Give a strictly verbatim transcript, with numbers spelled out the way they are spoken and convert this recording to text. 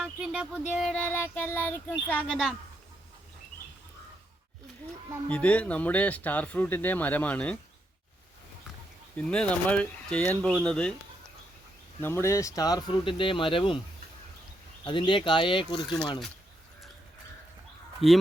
ന്റെ പുതിയ വീഡിയോയിലേക്ക് എല്ലാവർക്കും സ്വാഗതം. ഇത് നമ്മ ഇത് നമ്മുടെ സ്റ്റാർ ഫ്രൂട്ടിന്റെ മരമാണ്. ഇന്ന് നമ്മൾ ചെയ്യാൻ പോകുന്നത് നമ്മുടെ സ്റ്റാർ ഫ്രൂട്ടിന്റെ മരവും അതിന്റെ കായയെക്കുറിച്ചുമാണ്. ഈ.